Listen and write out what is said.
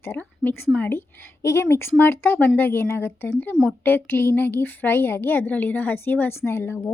ಥರ ಮಿಕ್ಸ್ ಮಾಡಿ. ಹೀಗೆ ಮಿಕ್ಸ್ ಮಾಡ್ತಾ ಬಂದಾಗ ಏನಾಗುತ್ತೆ ಅಂದರೆ ಮೊಟ್ಟೆ ಕ್ಲೀನಾಗಿ ಫ್ರೈ ಆಗಿ ಅದರಲ್ಲಿರೋ ಹಸಿ ವಾಸನೆ ಎಲ್ಲ.